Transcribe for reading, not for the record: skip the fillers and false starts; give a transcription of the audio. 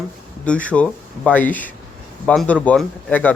222, Bandarban 11।